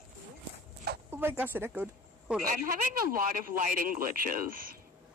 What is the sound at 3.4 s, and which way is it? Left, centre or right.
Speech, right.